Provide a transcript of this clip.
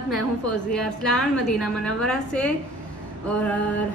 मैं हूँ Fauzia Arsalan Medina Munawwara से और।